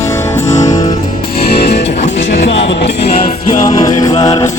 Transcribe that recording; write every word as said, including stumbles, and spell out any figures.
Тягуча павутина зйомних квартир.